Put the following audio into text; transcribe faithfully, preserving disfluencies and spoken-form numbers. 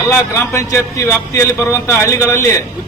ಎಲ್ಲ ಗ್ರಾಮ ಪಂಚಾಯತಿ ವ್ಯಾಪ್ತಿಯಲ್ಲಿ ಬರುವಂತಹ ಹಳ್ಳಿಗಳಲ್ಲಿ.